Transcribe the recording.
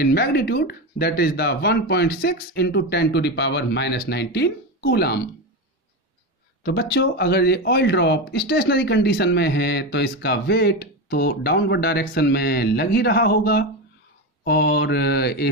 In magnitude that is the 1.6 into 10 to the power minus 19 coulomb. तो बच्चों, अगर ये oil drop stationary condition में है तो इसका वेट तो डाउनवर्ड डायरेक्शन में लग ही रहा होगा और।